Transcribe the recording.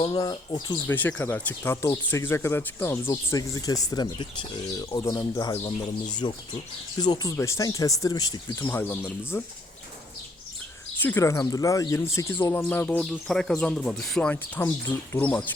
Sonra 35'e kadar çıktı. Hatta 38'e kadar çıktı ama biz 38'i kestiremedik. O dönemde hayvanlarımız yoktu. Biz 35'ten kestirmiştik bütün hayvanlarımızı. Şükür elhamdülillah 28 olanlar da orada para kazandırmadı. Şu anki tam durumu açık.